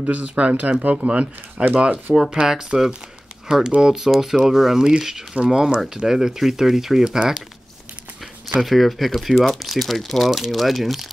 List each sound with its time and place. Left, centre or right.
0.0 s speech: right
2.1 s speech: centre
8.5 s speech: centre